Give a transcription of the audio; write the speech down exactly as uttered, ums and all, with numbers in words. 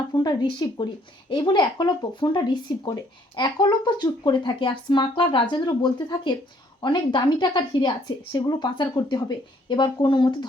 ফোনটা রিসিভ করি। এই বলে একলব্য ফোনটা রিসিভ করে। একলব্য চুপ করে থাকে আর স্মাগলার রাজেন্দ্র বলতে থাকে, অনেক দামি টাকার হিরে আছে, সেগুলো পাচার করতে হবে, এবার কোনো মতে।